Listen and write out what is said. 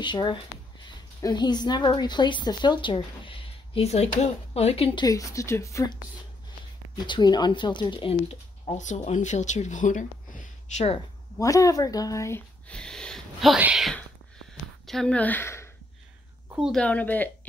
Sure. And he's never replaced the filter. He's like, oh, I can taste the difference between unfiltered and also unfiltered water. Sure. Whatever, guy. Okay. Time to cool down a bit.